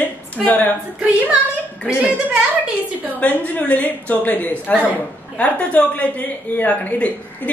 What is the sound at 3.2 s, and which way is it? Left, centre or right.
A woman's voice, left.